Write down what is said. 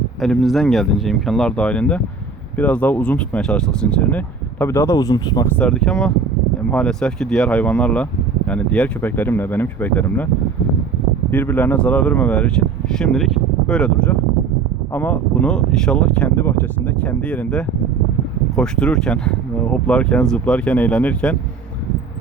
Elimizden geldiğince imkanlar dahilinde biraz daha uzun tutmaya çalıştık zincirini. Tabii daha da uzun tutmak isterdik ama maalesef ki diğer hayvanlarla, yani diğer köpeklerimle, benim köpeklerimle birbirlerine zarar vermemeleri için şimdilik böyle duracak. Ama bunu inşallah kendi bahçesinde, kendi yerinde koştururken, hoplarken, zıplarken, eğlenirken.